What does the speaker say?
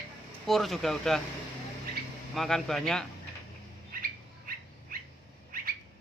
Pur juga udah makan banyak.